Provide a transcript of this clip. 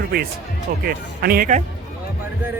Rupees. Okay, आणि हे काय? बर्गर.